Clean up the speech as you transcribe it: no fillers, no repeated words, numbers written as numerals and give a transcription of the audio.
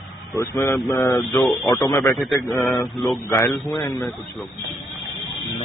तो इसमें जो ऑटो में बैठे थे लोग घायल हुए हैं, इनमें कुछ लोग?